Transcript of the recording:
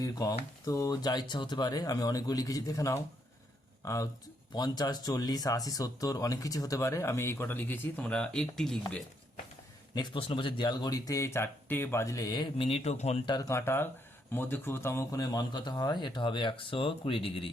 কম, তো যা ইচ্ছা হতে পারে। আমি অনেকগুলো লিখেছি, দেখে নাও। 50, 40, 80, 70 অনেক কিছু হতে পারে। আমি এই কটা লিখেছি, তোমরা একটি লিখবে। নেক্সট প্রশ্ন বলছে, দেয়াল ঘড়িতে 4টে বাজলে মিনিট ও ঘন্টার কাঁটার মধ্যে ক্ষুদ্রতম কোণের মান কত হয়? এটা হবে 120 ডিগ্রি।